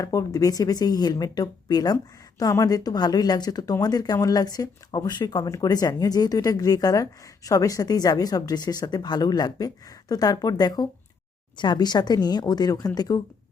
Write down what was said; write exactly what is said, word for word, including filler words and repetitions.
তারপর বেছে বেছে এই হেলমেটটাও পেলাম। তো আমাদের তো ভালোই লাগছে, তো তোমাদের কেমন লাগছে অবশ্যই কমেন্ট করে জানিও। যেহেতু এটা গ্রে কালার, সবের সাথেই যাবে, সব ড্রেসের সাথে ভালোও লাগবে। তো তারপর দেখো চাবির সাথে নিয়ে ওদের ওখান থেকেও।